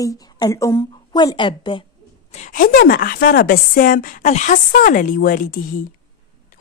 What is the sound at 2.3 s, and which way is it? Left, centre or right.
A woman's voice, left.